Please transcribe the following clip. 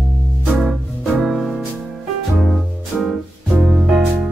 (no speech)